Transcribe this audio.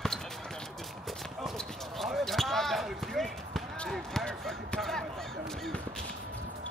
Oh, I thought that was you. The entire fucking time I thought that was you.